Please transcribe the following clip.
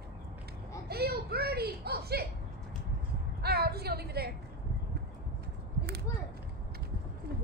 Hey, yo, birdie! Oh, shit! Alright, I'm just gonna leave it there. Where'd you put it?